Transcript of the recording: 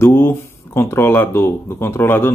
Do controlador.